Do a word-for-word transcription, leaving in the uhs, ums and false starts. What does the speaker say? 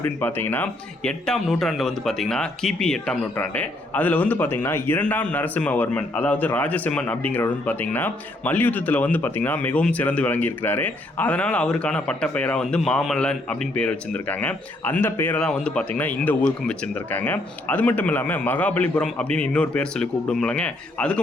அப்படின்னு பார்த்தீங்கன்னா எட்டாம் நூற்றாண்டில் வந்து பார்த்தீங்கன்னா கிபி எட்டாம் நூற்றாண்டு, அதில் வந்து பார்த்தீங்கன்னா இரண்டாம் நரசிம்மவர்மன், அதாவது ராஜசிம்மன் அப்படிங்கிறவர் வந்து பார்த்தீங்கன்னா மல்யுத்தத்தில் வந்து பார்த்தீங்கன்னா மிகவும் சிறந்து விளங்கியிருக்கிறாரு. அதனால் அவருக்கான பட்ட பெயராக வந்து மாமல்லன் அப்படின்னு பேர் வச்சிருந்திருக்காங்க. அந்த பேரை தான் வந்து பார்த்தீங்கன்னா இந்த ஊருக்கும் வச்சிருந்திருக்காங்க. அது மட்டும் இல்லாமல் மகாபலிபுரம் அப்படின்னு இன்னொரு பேர் சொல்லி கூப்பிடும்லங்க, அதுக்கும்.